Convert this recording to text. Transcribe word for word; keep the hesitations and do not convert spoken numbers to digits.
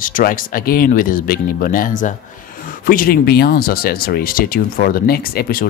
Strikes again with his Bikini Bonanza featuring Beyonce Sensory. Stay tuned for the next episode.